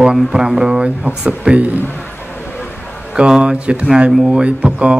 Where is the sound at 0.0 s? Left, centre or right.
Centre.